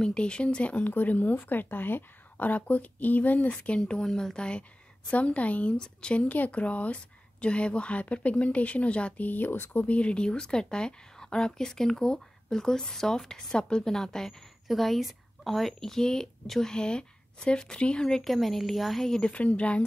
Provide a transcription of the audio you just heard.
Pigmentation हैं उनको remove करता है और आपको एक even skin tone मिलता है। समटाइम्स चिन के अक्रॉस जो है वो हाइपर पिगमेंटेशन हो जाती है, ये उसको भी रिड्यूस करता है और आपकी स्किन को बिल्कुल सॉफ्ट सपल बनाता है। सो गाइज़, और ये जो है सिर्फ 300 का मैंने लिया है। ये डिफरेंट ब्रांड्स।